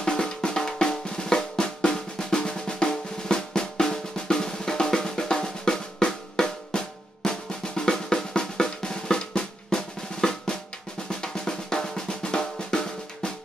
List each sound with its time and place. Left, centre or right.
0.0 s drum: centre